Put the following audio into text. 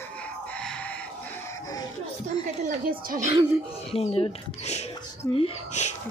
ప్రస్తుతానికైతే లగేజ్ చాలా ఉంది. నేను చూడు.